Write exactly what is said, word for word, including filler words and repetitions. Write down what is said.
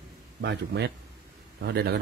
ba mươi mét. Đó, đây là cái.